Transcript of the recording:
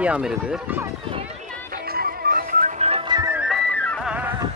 இருக்கு.